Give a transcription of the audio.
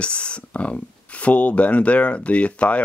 Full bend there. The thigh